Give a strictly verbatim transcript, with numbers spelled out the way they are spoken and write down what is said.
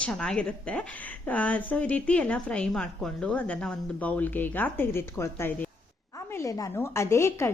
ಚೆನ್ನಾಗಿರುತ್ತೆ. ಸೊ ಈ ರೀತಿ ಎಲ್ಲ ಫ್ರೈ ಮಾಡಿಕೊಂಡು ಅದನ್ನು ಒಂದು ಬೌಲ್ಗೆ ಈಗ ತೆಗೆದಿಟ್ಕೊಳ್ತಾ ಇದ್ದೀನಿ. ಆಮೇಲೆ ನಾನು ಅದೇ.